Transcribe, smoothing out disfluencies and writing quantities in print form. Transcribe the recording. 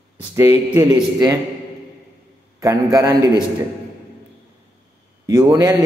State list, concurrent list. Union.